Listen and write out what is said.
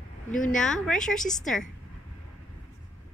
Luna, where's your sister?